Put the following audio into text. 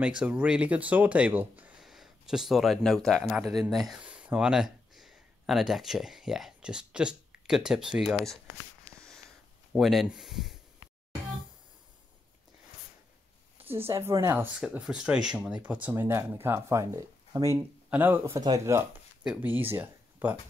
Makes a really good saw table. Just thought I'd note that and add it in there. Oh, and a deck chair. Yeah, just good tips for you guys. Winning. Does everyone else get the frustration when they put something down and they can't find it? I mean, I know if I tied it up, it would be easier, but